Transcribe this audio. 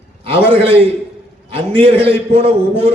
அவர்களை அந்நியர்களைப் போல ஒவ்வொரு